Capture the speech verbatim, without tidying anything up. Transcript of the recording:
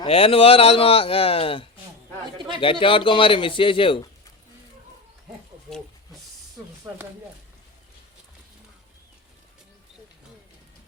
ఏ నువ్వు రాజమా, గట్టిగా పట్టుకో మరి, మిస్ చేసావు.